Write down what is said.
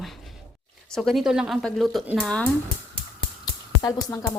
So, ganito lang ang pagluto ng talbos ng kamote.